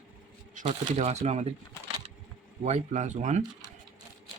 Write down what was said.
শর্তটি দেওয়া ছিল আমাদের Y plus one.